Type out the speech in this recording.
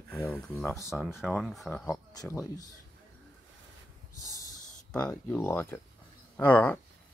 We haven't got enough sunshine for hot chilies, but you'll like it. Alright.